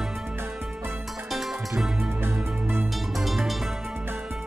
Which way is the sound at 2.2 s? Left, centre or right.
Right.